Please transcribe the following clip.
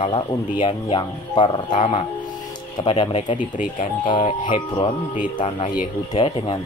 Undian yang pertama. Kepada mereka diberikan ke Hebron di tanah Yehuda dengan